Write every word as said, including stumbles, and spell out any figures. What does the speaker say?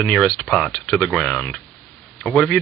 The nearest pot to the ground. What have you